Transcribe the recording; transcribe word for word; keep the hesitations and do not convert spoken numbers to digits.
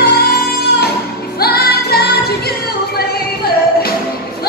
If I got you, baby. If